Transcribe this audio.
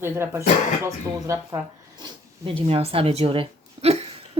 Drapać się po prostu zdrapka będzie miała same dziury.